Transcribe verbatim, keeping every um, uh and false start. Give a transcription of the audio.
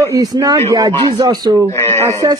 Is now their Jesus o. Access.